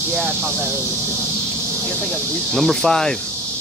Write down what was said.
Yeah, I found that earlier too. Number 5.